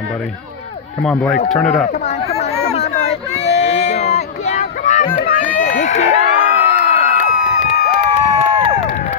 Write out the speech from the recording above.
Buddy. Come on, Blake. Turn it up. Come on, come on, come on, Blake. Yeah, yeah, come on, come on. Yeah!